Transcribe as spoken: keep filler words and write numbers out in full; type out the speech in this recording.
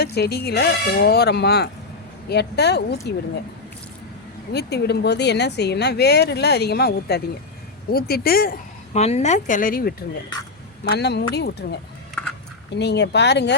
செடிகளை ஓரமாக எட்டை ஊற்றி விடுங்க. ஊற்றி விடும்போது என்ன செய்யும்னா, வேரில் அதிகமாக ஊற்றாதீங்க. ஊற்றிட்டு மண்ணை கிளறி விட்டுருங்க. மண்ணை மூடி விட்டுருங்க. நீங்கள் பாருங்கள்.